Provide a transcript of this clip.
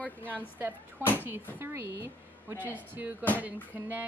Working on step 23, which is to go ahead and connect.